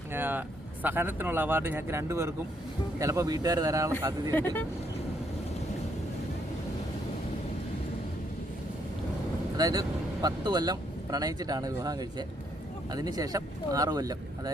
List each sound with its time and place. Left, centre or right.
0.1 s speech: centre
4.3 s speech: centre
9.6 s speech: centre